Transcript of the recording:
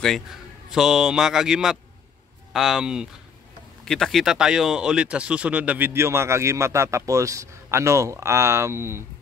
Okay. So mga kagimat, kita-kita tayo ulit sa susunod na video, mga kagimat, ha. Tapos ano,